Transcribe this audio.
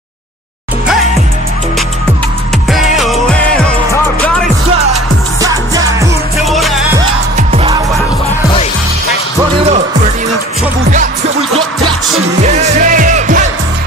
Burn it up, burn it up. 전부 다 태울 것 같이.